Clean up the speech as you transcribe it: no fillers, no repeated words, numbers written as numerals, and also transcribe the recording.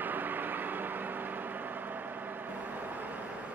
(no speech)